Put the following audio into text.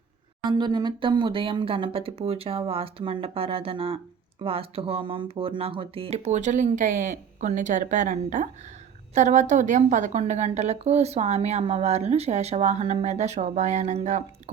అందు నిమిత్తం ఉదయం గణపతి పూజ, వాస్తు మండపారాధన, వాస్తు హోమం, పూర్ణాహుతి పూజలు ఇంకా కొన్ని జరిపారంట. తర్వాత ఉదయం 11 గంటలకు స్వామి అమ్మవార్లను శేషవాహనం మీద శోభాయానంగా.